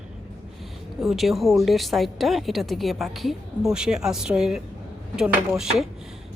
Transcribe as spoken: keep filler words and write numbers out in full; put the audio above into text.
ওই যে হোল্ডের সাইডটা, এটাতে গিয়ে পাখি বসে আশ্রয়ের জন্য বসে।